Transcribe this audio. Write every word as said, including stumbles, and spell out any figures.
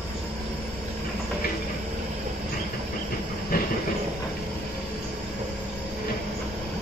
(no speech)